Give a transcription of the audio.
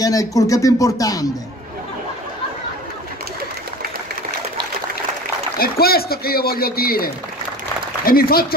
Nel culo, che è più importante. È questo che io voglio dire. E mi faccio